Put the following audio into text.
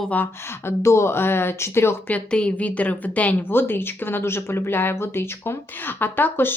До 4-5 відер в день водички, вона дуже полюбляє водичку. А також